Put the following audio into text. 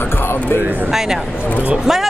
I know. My